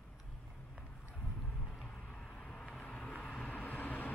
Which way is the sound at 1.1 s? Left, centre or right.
Centre.